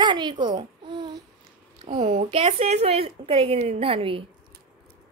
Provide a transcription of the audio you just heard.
धानवी को। ओ कैसे सोए करेगी धानवी?